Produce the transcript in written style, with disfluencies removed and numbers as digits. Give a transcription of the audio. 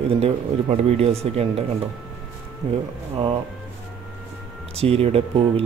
ഇതിന്റെ ഒരുപാട് വീഡിയോസൊക്കെ ഉണ്ട് കണ്ടോ. ഇത് ആ ചീരയുടെ പൂവിൽ.